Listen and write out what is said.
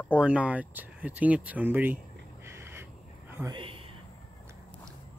Or not. I think it's somebody. Hi.